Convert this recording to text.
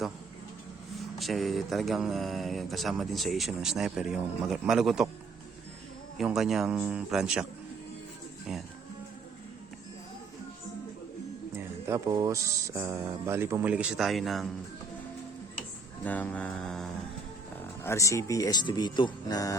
Kasi talagang kasama din sa issue ng sniper yung malagotok yung kanyang front shock. Ayan. Ayan. Tapos, bali pumuli kasi tayo ng RCB S2B2 na.